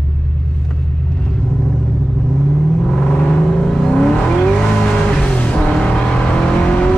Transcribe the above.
(no speech)